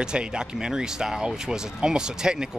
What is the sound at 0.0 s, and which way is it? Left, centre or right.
Speech, centre.